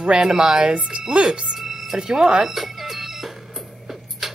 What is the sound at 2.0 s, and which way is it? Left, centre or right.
Speech, centre.